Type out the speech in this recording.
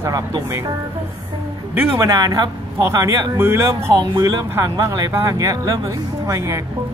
สำหรับตัวเอง ดื้อมานานครับ พอคราวนี้มือเริ่มพองมือเริ่มพังบ้างอะไรบ้างเงี้ยเริ่มเอ้ยทำไมไง